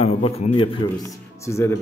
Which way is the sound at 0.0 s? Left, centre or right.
Left.